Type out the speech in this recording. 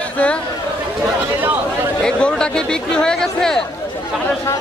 এই গরুটা কি বিক্রি হয়ে গেছে?